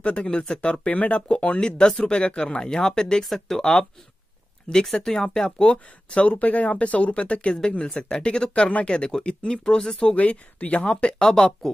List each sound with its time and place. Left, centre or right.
0.0 s speech: left
4.8 s speech: centre
9.9 s speech: left